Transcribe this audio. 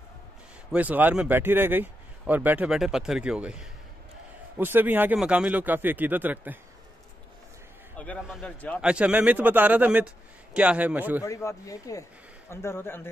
वो इस गार में बैठी रह गई और बैठे बैठे पत्थर की हो गई। उससे भी यहाँ के मकामी लोग काफ़ी अकीदत रखते हैं। अगर हम अंदर जा अच्छा, मैं मिथ बता रहा था, मिथ क्या है मशहूर? बड़ी बात यह है कि अंदर होते अंधेरा।